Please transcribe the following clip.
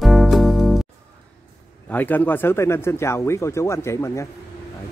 Rồi kênh Qua Xứ Tây Ninh xin chào quý cô chú anh chị mình nha.